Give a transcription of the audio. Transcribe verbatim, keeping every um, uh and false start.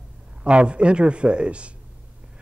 of interface.